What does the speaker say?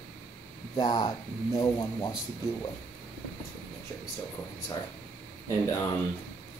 that no one wants to deal with. Make sure it was still recording, sorry. And.